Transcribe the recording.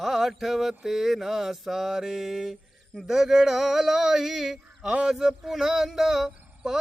आठवते ना सारे. दगडालाही आज पुन्हांदा.